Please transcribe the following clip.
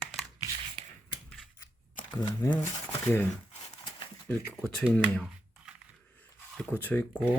그 다음에 이렇게 꽂혀 있네요. 이렇게 꽂혀 있고.